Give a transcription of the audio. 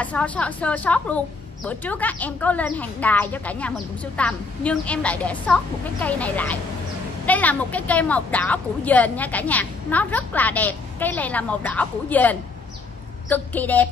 Sơ sót luôn. Bữa trước á em có lên hàng đài cho cả nhà mình cùng sưu tầm, nhưng em lại để sót một cái cây này lại. Đây là một cái cây màu đỏ củ dền nha cả nhà, nó rất là đẹp. Cây này là màu đỏ củ dền, cực kỳ đẹp.